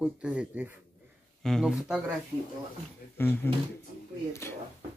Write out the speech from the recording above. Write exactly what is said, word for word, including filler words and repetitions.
Какой-то этой, но фотографии было. Угу. Типа этого.